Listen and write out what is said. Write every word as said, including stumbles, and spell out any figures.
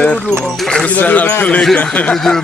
C'est un alcoolique.